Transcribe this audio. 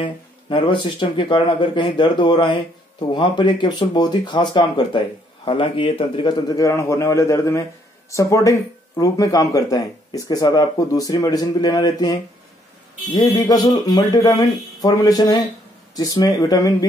Nervous system के कारण अगर कहीं दर्द हो रहा है तो वहां पर यह कैप्सूल बहुत ही खास काम करता है। हालांकि ये तंत्रिका तंत्र के कारण होने वाले दर्द में सपोर्टिंग रूप में काम करता है। इसके साथ आपको दूसरी मेडिसिन भी लेना रहती है। ये बीकासुल मल्टीविटामिन फॉर्मुलेशन है जिसमें विटामिन बी।